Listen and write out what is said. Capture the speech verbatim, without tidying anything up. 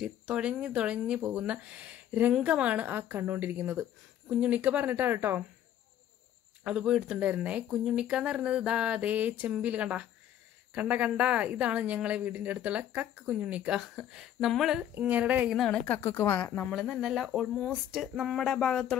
തുഴഞ്ഞ് തുഴഞ്ഞ് പോകുന്ന രംഗമാണ് ആ കണ്ടുകൊണ്ടിരിക്കുന്നത്. കുഞ്ഞുണ്ണിക്ക പറഞ്ഞിട്ടാണ് കേട്ടോ അത് പോയി എടുത്തിട്ടുണ്ടായിരുന്നേ. കുഞ്ഞുണ്ണിക്ക എന്ന് പറയുന്നത് ദാ ദേ ചെമ്പിൽ കണ്ട കണ്ട കണ്ട ഇതാണ് ഞങ്ങളെ വീടിന്റെ അടുത്തുള്ള കക്ക് കുഞ്ഞുണ്ണിക്ക. നമ്മൾ ഇങ്ങനെയുടെ കയ്യിൽ നിന്നാണ് കക്കൊക്കെ വാങ്ങാം. നമ്മൾ തന്നെയല്ല, ഓൾമോസ്റ്റ് നമ്മുടെ ഭാഗത്തുള്ള.